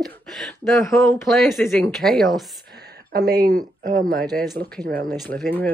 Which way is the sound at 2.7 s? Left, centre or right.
Right.